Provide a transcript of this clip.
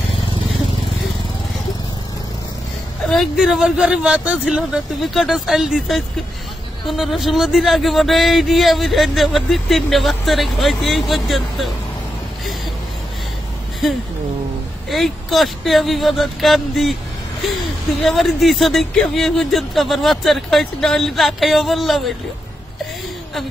আর একদিন আমার ঘরে মাথা ছিল না, তুমি কটা চাল দিছো আজকে 15-16 দিন আগে মনে হয়, এই নিয়ে আমি রান্না আমার দুই তিনটে বাচ্চারা খাওয়াইছি এই পর্যন্ত। এই কষ্টে আমি বাজার কান্দি, তুমি আমার দিছো দেখে আমি এই পর্যন্ত আমার বাচ্চার খাওয়াইছি, না হলে না খাইও বললাম আমি।